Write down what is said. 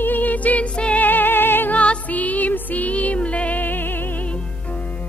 鑽石啊閃閃亮。